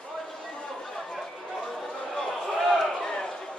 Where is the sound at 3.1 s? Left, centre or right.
Left.